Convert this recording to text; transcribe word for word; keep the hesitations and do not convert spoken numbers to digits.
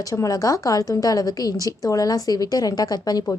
பச்சை மிளகா, கால் துண்டு அளவுக்கு இஞ்சி தோலெல்லாம் சீவிட்டு ரெண்டாக கட் பண்ணி போட்டு.